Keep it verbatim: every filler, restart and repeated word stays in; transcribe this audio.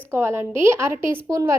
వేసుకోవాలండి. అర tea spoon.